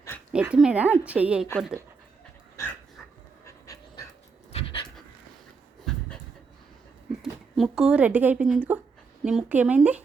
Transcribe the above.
నెత్తి మీద చెయ్యి వేయకూడదు. ముక్కు రెడ్డిగా అయిపోయింది ఎందుకు? నీ ముక్కు ఏమైంది?